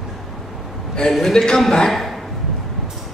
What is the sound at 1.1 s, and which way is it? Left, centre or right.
A man's voice, centre.